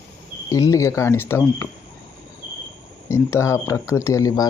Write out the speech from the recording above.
ಇಲ್ಲಿಗೆ ಕಾಣಿಸ್ತಾ ಉಂಟು. ಇಂತಹ ಪ್ರಕೃತಿಯಲ್ಲಿ.